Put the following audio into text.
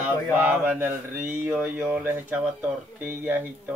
Lavaba en el río, yo les echaba tortillas y todo.